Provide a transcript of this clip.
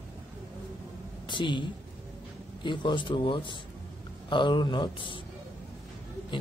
T equals to what? R naught.